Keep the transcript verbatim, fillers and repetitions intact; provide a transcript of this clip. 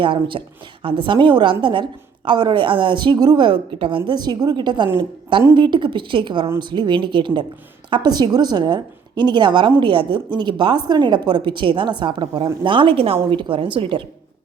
ஆரம்பித்தார். அந்த சமயம் ஒரு அந்தணர் அவருடைய அந்த ஸ்ரீ குருவை கிட்ட வந்து ஸ்ரீ குரு கிட்ட தன் தன் வீட்டுக்கு பிச்சைக்கு வரணும்னு சொல்லி வேண்டி கேட்டுட்டார். அப்போ ஸ்ரீ குரு சொன்னார், இன்றைக்கி நான் வர முடியாது, இன்றைக்கி பாஸ்கரன் இட போகிற பிச்சையை தான் நான் சாப்பிட போகிறேன், நாளைக்கு நான் உன் வீட்டுக்கு வரேன்னு சொல்லிட்டார்.